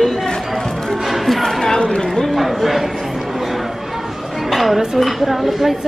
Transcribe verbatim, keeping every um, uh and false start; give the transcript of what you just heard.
Oh, that's where he put all the plates.